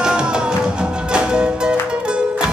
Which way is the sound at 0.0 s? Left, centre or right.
Centre.